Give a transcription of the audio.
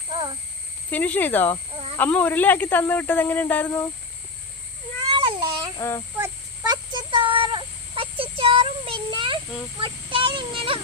Finish ചെയ്തോ? അമ്മ ഉരുളയാക്കി തന്നു വിട്ടത് എങ്ങനെ ഉണ്ടായിരുന്നു? നാളല്ലേ പച്ചച്ചോറും പിന്നെ മുട്ടയിൽ ഇങ്ങനെ.